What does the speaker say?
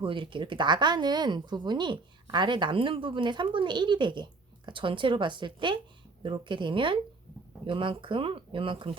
보여드릴게요. 이렇게 나가는 부분이 아래 남는 부분의 3분의 1이 되게, 그러니까 전체로 봤을 때 이렇게 되면 요만큼 요만큼.